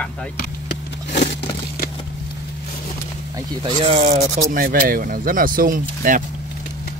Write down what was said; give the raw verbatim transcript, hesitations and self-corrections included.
Bạn thấy anh chị thấy uh, tôm này về gọi là rất là sung, đẹp.